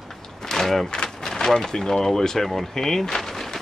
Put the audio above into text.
One thing I always have on hand.